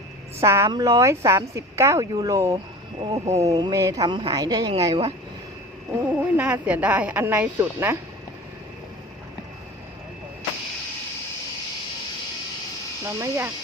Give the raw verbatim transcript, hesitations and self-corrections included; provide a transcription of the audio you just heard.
สามร้อยสามสิบเก้ายูโร โอ้โห เมย์ทำหายได้ยังไงวะ โอ้ยน่าเสียดาย อันในสุดนะ เราไม่อยาก